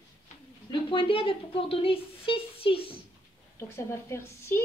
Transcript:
Le point D avec pour coordonnées 6, 6. Donc ça va faire 6.